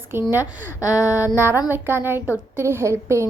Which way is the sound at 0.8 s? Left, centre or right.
Left.